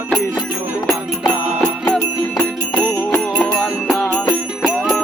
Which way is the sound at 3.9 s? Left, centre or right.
Centre.